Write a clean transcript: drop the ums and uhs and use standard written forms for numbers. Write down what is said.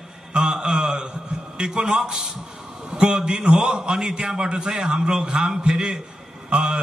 इक्विनक्सको दिन हो। अनि त्यहाँबाट चाहिँ हाम्रो घाम फेरि।